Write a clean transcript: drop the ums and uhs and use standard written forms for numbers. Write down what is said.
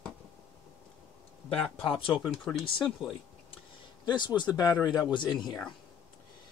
Back pops open pretty simply. This was the battery that was in here.